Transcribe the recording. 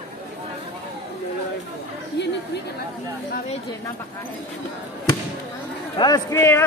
Screen.